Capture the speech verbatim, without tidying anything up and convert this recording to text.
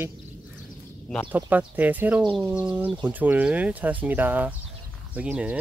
텃밭에 새로운 곤충을 찾았습니다. 여기는.